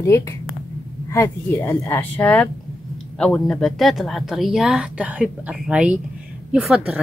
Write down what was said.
هذه الأعشاب أو النباتات العطرية تحب الري، يفضل.